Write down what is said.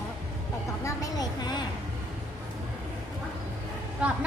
เปิดกรอบนอกได้เลยค่ะ กรอบ